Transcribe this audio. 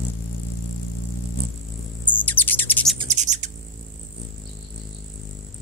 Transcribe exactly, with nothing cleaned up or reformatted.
(no speech)